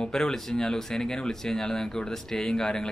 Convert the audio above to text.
മൂപ്പരെ വിളിച്ചു കഴിഞ്ഞാൽ, ഹുസൈനിക്കാനെ വിളിച്ചു കഴിഞ്ഞാൽ നിങ്ങൾക്ക് ഇവിടുത്തെ സ്റ്റേയും കാര്യങ്ങളൊക്കെ.